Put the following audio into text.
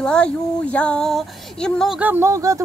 Я и много-много.